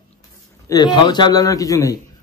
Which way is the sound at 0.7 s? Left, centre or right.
Centre.